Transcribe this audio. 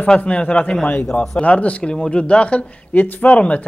FAT32 ما يقرا، فال hard disk اللي موجود داخل يتفرمت.